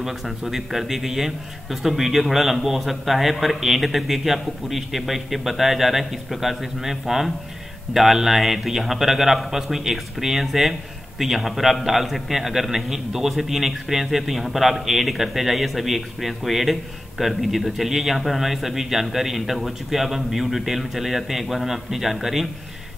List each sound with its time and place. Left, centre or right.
0.0 s a man's voice: centre